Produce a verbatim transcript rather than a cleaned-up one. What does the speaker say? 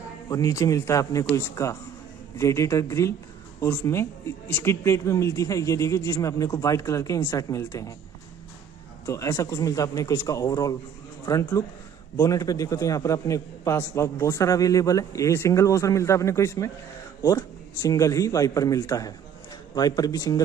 और नीचे मिलता है अपने को इसका रेडिएटर ग्रिल और उसमें स्किड प्लेट भी मिलती है, ये देखिए, जिसमें अपने को व्हाइट कलर के इंसर्ट मिलते हैं। तो ऐसा कुछ मिलता है अपने को इसका overall front look. Bonnet पे देखो तो यहाँ पर अपने पास वॉशर अवेलेबल है, ये सिंगल वॉशर मिलता है अपने को इसमें, और सिंगल ही वाइपर मिलता है, वाइपर भी सिंगल।